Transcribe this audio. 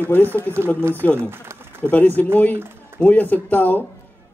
Por eso es que se los menciono. Me parece muy, muy acertado.